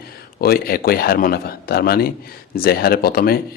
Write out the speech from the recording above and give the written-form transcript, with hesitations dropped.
ওই একই হার মুনাফা। তার মানে যে হারে প্রথমে।